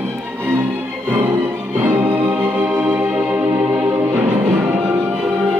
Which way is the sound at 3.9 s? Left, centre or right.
Right.